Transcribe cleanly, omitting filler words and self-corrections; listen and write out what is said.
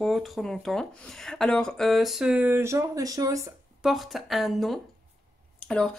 Trop longtemps. Alors, ce genre de choses porte un nom. Alors,